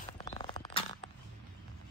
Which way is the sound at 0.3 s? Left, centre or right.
Centre.